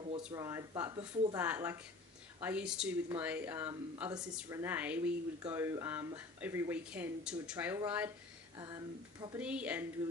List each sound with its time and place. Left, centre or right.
0.3 s speech: centre
1.4 s speech: centre
4.2 s speech: centre
9.4 s a woman's voice: centre